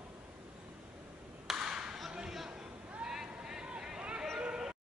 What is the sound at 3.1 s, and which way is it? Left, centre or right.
Vehicle, centre.